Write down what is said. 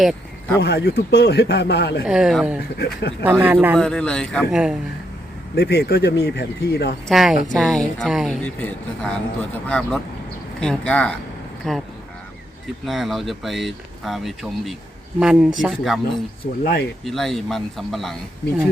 โทรหายูทูบเบอร์ให้พามาเลย เออ ติดต่อ ประมาณนั้น ยูทูบเบอร์ได้เลยครับ เออ ในเพจก็จะมีแผนที่เนาะ ใช่ใช่ ครับ ใช่ ที่เพจสถานตรวจสภาพรถ ครับ เก่งกล้า ครับ ครับคลิปหน้าเราจะไปพาไปชมอีก มัน ที่ ส กิจกรรมหนึ่ง สวนไร่ ที่ไร่มันสำปะหลัง มีชื่อ